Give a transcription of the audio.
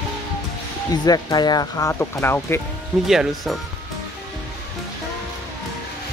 居酒屋ハートカラオケ右あるそう。